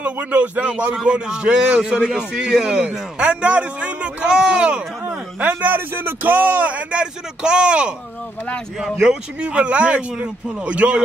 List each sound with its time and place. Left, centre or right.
0.0 s a man's voice: right